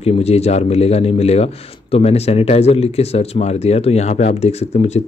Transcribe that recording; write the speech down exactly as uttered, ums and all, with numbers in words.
कि मुझे ये जार मिलेगा नहीं मिलेगा। तो मैंने सैनिटाइज़र लिख के सर्च मार दिया, तो यहाँ पे आप देख सकते हैं मुझे।